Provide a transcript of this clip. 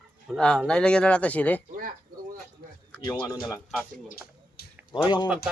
Ah, nailagyan na natin sili. Yung ano na lang, asin mo na. O yung.